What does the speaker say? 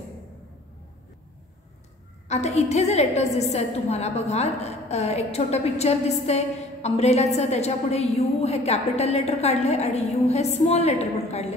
आता इथे जे लेटर्स दिसत आहेत तुम्हाला बघा, एक छोटं पिक्चर दिसतंय अम्ब्रेलाचं, त्याच्यापुढे यू हे कॅपिटल लेटर काढले आणि यू हे स्मॉल लेटर पण काढले.